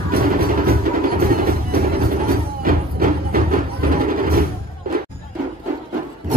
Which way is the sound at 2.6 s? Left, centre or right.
Right.